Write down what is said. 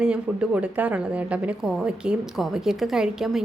ഞാൻ ഫുഡ് കൊടുക്കാറുള്ളത് കേട്ടോ. പിന്നെ കോവയ്ക്കൊക്കെ കഴിക്കാൻ.